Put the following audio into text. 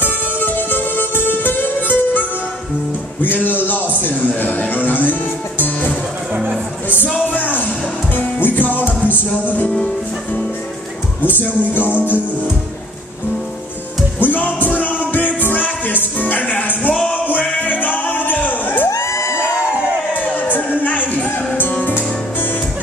We get a little lost in there, you know what I mean? So we called up each other. We said we gonna do. We gonna put on a big practice, and that's what we're gonna do. Right here tonight.